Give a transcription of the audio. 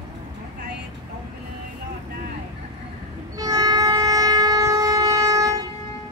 มอไซค์ตรงไปเลยรอดได้